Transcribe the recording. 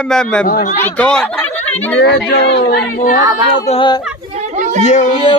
Ma'am कौन? ये जो मोहब्बत है ये।